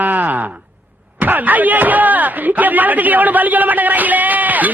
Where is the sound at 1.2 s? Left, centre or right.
Right.